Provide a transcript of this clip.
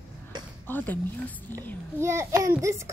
Oh, the museum. Yeah, and this.